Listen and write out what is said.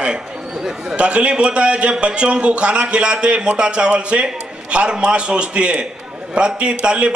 है। तकलीफ होता है जब बच्चों को खाना खिलाते मोटा चावल से, हर माँ सोचती है। ప్రతి తల్లి।